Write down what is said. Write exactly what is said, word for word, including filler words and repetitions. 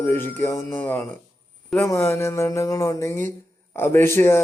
അപേക്ഷിക്കാവുന്നതാണ്. ചില മാനദണ്ഡങ്ങളുണ്ടെങ്കിൽ അപേക്ഷ.